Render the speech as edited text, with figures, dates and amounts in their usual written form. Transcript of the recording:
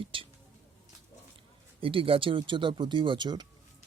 একটি গাছের উচ্চতা প্রতি বছর।